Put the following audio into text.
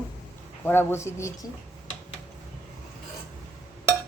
কড়া বসিয়ে দিয়েছি।